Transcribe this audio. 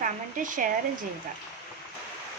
Comment ഷെയറും ചെയ്യുക.